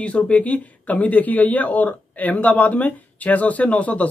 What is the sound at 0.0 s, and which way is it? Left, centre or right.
Speech, left.